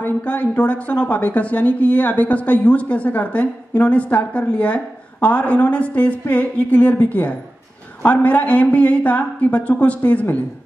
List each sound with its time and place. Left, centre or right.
0.2 s a woman's voice: centre